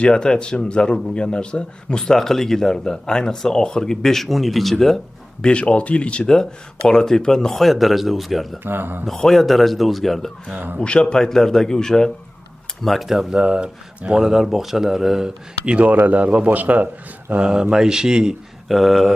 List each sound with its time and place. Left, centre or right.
0.0 s speech: centre
5.4 s speech: left; by 8.5 s centre
8.5 s speech: right
9.1 s a man's voice: centre
10.5 s a man's voice: right
10.8 s speech: left
12.8 s a man's voice: centre
13.1 s speech: centre
15.6 s speech: right
15.9 s a man's voice: right
17.4 s speech: centre
18.7 s a man's voice: centre